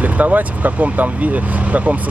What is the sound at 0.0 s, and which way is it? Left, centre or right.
Speech, right.